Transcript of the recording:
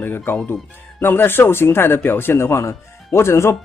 的一个高度。那么在兽形态的表现的话呢，我只能说。